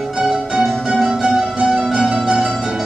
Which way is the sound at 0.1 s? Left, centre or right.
Centre.